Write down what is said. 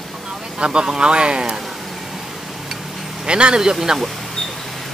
Pengawet. Tanpa pengawet. Enak nih rujak pindang, Bu.